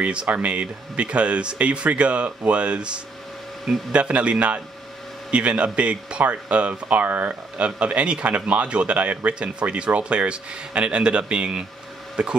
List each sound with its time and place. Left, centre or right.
0.0 s speech: right
9.3 s speech: right